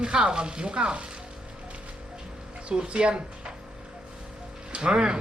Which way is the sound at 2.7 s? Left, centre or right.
Right.